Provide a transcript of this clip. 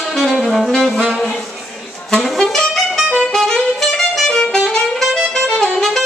(no speech)